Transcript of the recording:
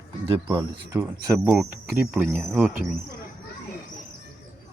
Де палець? То це болт кріплення, от він.